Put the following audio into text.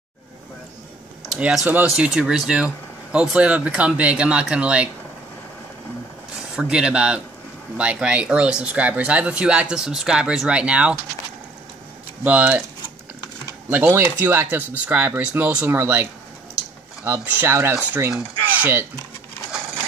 Yeah, that's what most YouTubers do. Hopefully if I become big, I'm not gonna, like, forget about, like, my early subscribers. I have a few active subscribers right now, but, like, only a few active subscribers. Most of them are, like, shout-out stream shit.